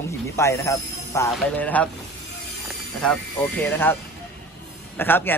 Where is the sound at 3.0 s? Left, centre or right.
Centre.